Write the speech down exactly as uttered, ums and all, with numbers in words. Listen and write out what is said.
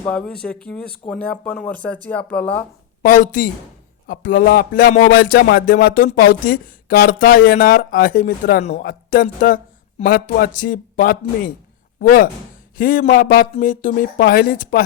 बावीस, एकवीस कोण्या पण वर्षाची आपल्याला पावती आपल्याला आपल्या मोबाईलच्या माध्यमातून पावती काढता येणार आहे. मित्रांनो, अत्यंत महत्त्वाची बातमी व ही मा बातमी तुम्ही पाहिलीच पाहिजे.